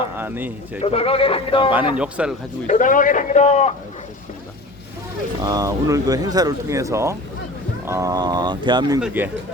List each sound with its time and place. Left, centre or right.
0.2 s speech: centre
0.8 s speech: left
2.0 s speech: centre
2.6 s a man's voice: left
5.4 s speech: centre
9.0 s speech: centre